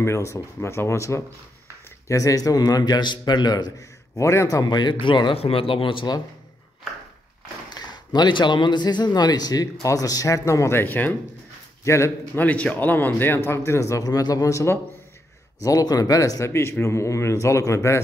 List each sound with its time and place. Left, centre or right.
0.0 s a man's voice: left
4.2 s speech: left
4.6 s a man's voice: left
5.0 s speech: left
7.7 s a man's voice: left
11.8 s a man's voice: left
12.4 s a man's voice: centre
13.6 s speech: left
15.6 s speech: left